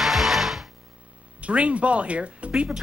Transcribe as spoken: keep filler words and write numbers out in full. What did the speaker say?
Green ball here. Be prepared.